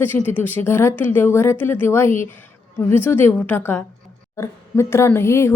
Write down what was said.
जयंती दिवशी घरातील देवघरातील दिवाही विझू देऊ नका. तर मित्रांनो, ही.